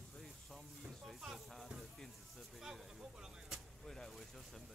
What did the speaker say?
所以双 B 随着它的电子设备越来越多，未来维修成本。